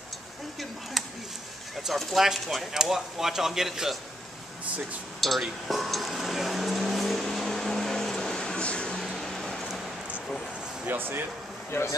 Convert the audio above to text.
How are you getting behind me? That's our flash point. Now watch, I'll get it to 6:30. Yeah. Cool. Y'all see it? Yes.